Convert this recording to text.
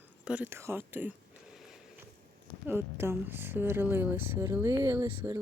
Перед хатою. От там сверлили, сверлили, сверлили.